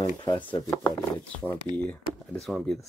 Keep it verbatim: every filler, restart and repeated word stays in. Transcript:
Impress everybody. I just wanna be, I just wanna be the